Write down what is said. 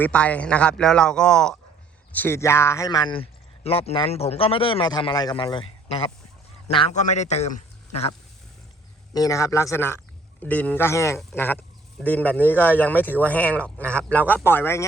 ไปนะครับ แล้วเราก็ ฉีดยาให้มันรอบนั้น ผมก็ไม่ได้มาทำอะไรกับมันเลยนะครับ น้ำก็ไม่ได้เติมนะครับ นี่นะครับ ลักษณะดินก็แห้งนะครับ ดินแบบนี้ก็ยังไม่ถือว่าแห้งหรอกนะครับ เราก็ปล่อยไว้อย่างเงี้ย